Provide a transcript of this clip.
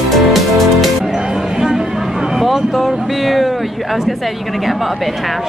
Butterbeer. I was going to say, are you going to get a butterbeer, Tash?